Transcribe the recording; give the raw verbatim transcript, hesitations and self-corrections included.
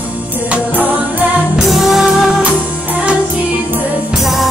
Till on that cross, as Jesus died.